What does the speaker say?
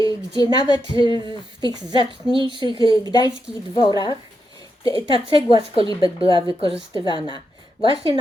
Gdzie nawet w tych zacniejszych gdańskich dworach ta cegła z Kolibek była wykorzystywana. Właśnie.